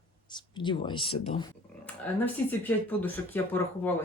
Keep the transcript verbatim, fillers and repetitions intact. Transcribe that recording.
Сподіваюся, да. На всі ці п'ять подушок я порахувала.